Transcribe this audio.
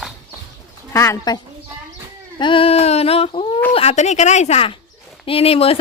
ผ่านไป เออเนาะโอ้เอาตัวนี้ก็ได้สะ นี่นี่เบอร์